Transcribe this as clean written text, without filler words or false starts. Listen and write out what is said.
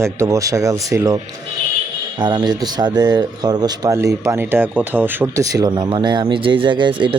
এক তো বর্ষাকাল ছিল, আর আমি যেহেতু ছাদে খরগোশ পালি, পানিটা কোথাও সরতেছিল না। মানে আমি যেই জায়গায় এটা